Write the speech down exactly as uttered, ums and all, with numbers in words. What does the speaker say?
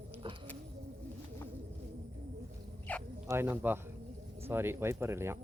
Hi நண்பா, sorry wiper இல்லையா.